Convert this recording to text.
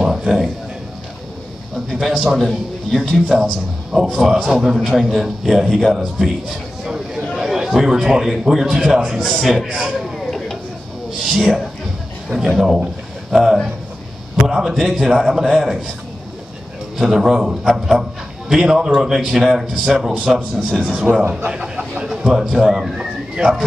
I think. The band started in the year 2000. Oh, fuck. Soul Driven Train did. Yeah, he got us beat. We were 20. We were 2006. Shit. We're getting old. But I'm addicted. I'm an addict to the road. Being on the road makes you an addict to several substances as well. But I've